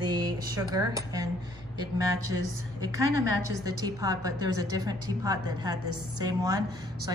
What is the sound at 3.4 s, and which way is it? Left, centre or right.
A woman's voice, centre.